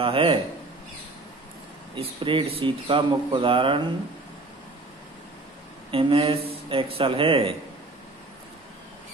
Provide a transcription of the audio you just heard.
है। स्प्रेडशीट का मुख्य उदाहरण MS Excel है।